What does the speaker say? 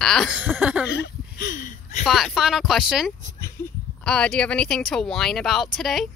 Final question. Do you have anything to whine about today?